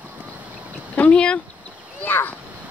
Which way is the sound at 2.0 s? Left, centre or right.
Left.